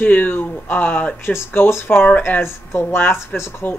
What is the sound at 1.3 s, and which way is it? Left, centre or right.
Speech, left.